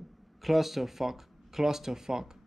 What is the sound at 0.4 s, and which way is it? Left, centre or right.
Speech, centre.